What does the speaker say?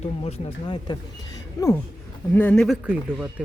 То можна, знаєте, ну, не викидувати.